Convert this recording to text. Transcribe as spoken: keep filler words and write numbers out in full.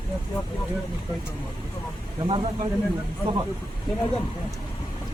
Kemerden kaydın mı? Mustafa. Kemerden mi?